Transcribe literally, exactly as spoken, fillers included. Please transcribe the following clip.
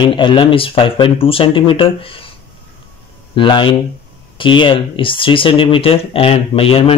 L M is five point two centimeter, line K L is three centimeter and measurement.